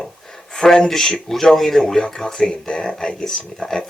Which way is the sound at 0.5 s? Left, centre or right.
Centre.